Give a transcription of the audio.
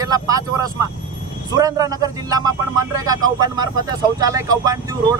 છેલ્લા 5 વર્ષમાં સુરેન્દ્રનગર જિલ્લામાં પણ મનરેગા કૌભાંડ મારફતે શૌચાલય કૌભાંડ થયું, રોડ.